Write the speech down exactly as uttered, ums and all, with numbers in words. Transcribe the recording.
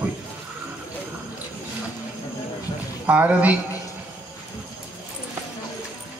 ആരതി.